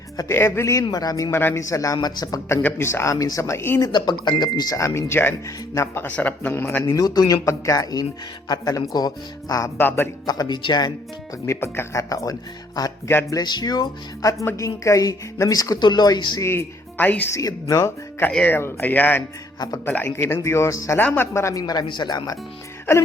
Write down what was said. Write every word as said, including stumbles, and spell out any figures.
Ate Evelyn, maraming maraming salamat sa pagtanggap niyo sa amin, sa mainit na pagtanggap niyo sa amin dyan. Napakasarap ng mga niluto niyong pagkain at alam ko, ah, babalik pa kami dyan pag may pagkakataon. At God bless you at maging kay, namiss ko tuloy si Isid, no? Kael, ayan. Ah, pagpalain kayo ng Diyos. Salamat, maraming maraming salamat. Alam